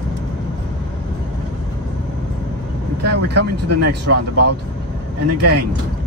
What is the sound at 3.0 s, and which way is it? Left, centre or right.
Speech, right.